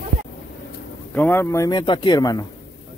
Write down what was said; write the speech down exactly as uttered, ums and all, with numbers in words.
¿Cómo va el movimiento aquí, hermano?